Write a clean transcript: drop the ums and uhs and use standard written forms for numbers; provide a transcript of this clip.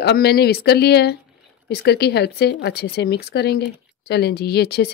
अब मैंने विस्कर लिया है, विस्कर की हेल्प से अच्छे से मिक्स करेंगे। चलें जी, ये अच्छे से।